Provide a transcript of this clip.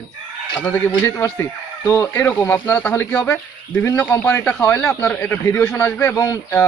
আপনাদেরকে বুঝাইতে পারছি? তো এরকম আপনারা তাহলে কি হবে, বিভিন্ন কোম্পানিটা খাওয়াইলে আপনার এটা ভেরিয়েশন আসবে এবং